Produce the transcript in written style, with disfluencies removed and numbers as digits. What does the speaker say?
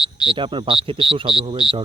এটা আপনার ভাত খেতে সুস্বাদু হবে।